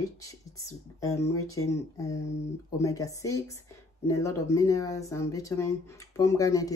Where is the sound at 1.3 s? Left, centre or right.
Left.